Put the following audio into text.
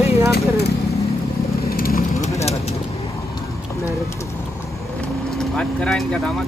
यहाँ पे नहीं रखते। बात करा इनका दामाद।